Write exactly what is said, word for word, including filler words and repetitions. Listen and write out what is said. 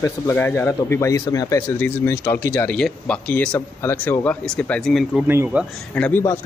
पे सब लगाया जा रहा है। तो अभी भाई ये सब यहाँ पे एसेसरीज में इंस्टॉल की जा रही है, बाकी ये सब अलग से होगा, इसके प्राइसिंग में इंक्लूड नहीं होगा। एंड अभी बात।